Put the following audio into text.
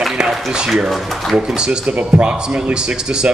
Coming out this year will consist of approximately 6 to 7.